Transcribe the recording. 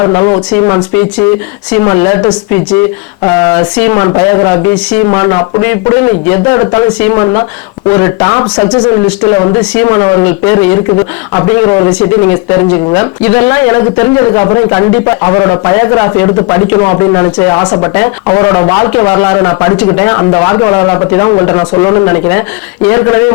இருந்தாலும் Seeman speech, Seeman latest speech, Seeman biography, Seeman அப்படி இப்படின்னு எதை எடுத்தாலும் சீமான் தான். ஒரு டாப் சக்சஸ் லிஸ்ட்ல வந்து சீமான் அவர்கள் பேர் இருக்குது அப்படிங்கிற ஒரு விஷயத்தை நீங்க தெரிஞ்சுக்கோங்க. இதெல்லாம் எனக்கு தெரிஞ்சதுக்கு அப்புறம் கண்டிப்பா அவரோட பயோகிராபி எடுத்து படிக்கணும் அப்படின்னு நினைச்சு ஆசைப்பட்டேன். அவரோட வாழ்க்கை வரலாறு நான் படிச்சுக்கிட்டேன். அந்த வாழ்க்கை வரலாறை பத்தி தான் உங்கள்ட்ட நான் சொல்லணும்னு நினைக்கிறேன். ஏற்கனவே.